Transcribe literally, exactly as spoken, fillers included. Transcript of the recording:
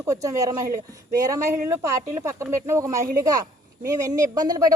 వచ్చాం. వీర మహిళ వీర మహిళలు పార్టీలు పక్కన పెట్టిన ఒక మహిళగా మేము ఎన్ని ఇబ్బందులు పడి.